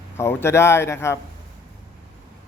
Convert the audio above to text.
เขาจะได้นะครับ